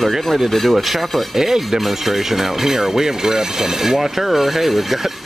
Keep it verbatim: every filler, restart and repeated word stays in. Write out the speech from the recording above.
They're getting ready to do a chocolate egg demonstration out here. We have grabbed some water. Hey, we've got